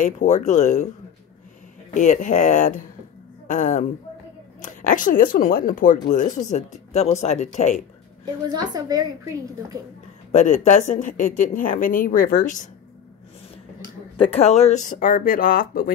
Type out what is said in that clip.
Poured glue. It had, actually this one wasn't a poured glue. This was a double-sided tape. It was also very pretty looking. But it didn't have any rivers. The colors are a bit off, but when